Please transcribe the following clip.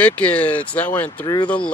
Crickets. That went through the